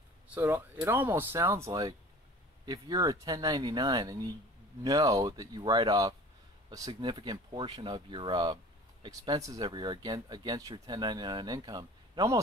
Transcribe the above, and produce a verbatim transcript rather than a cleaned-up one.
So it, it almost sounds like if you're a ten ninety-nine and you know that you write off a significant portion of your uh, expenses every year against, against your ten ninety-nine income, it almost